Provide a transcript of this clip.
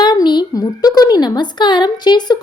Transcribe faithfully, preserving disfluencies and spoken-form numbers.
ముట్టుకుని నమస్కారం చేసుకో.